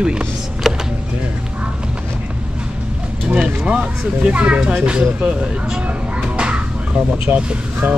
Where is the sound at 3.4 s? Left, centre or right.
Right.